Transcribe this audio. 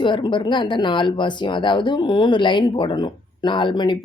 வரும் பாருங்க, அந்த 4 பாசியும், அதாவது 3 லைன் போடணும். 4 மணி.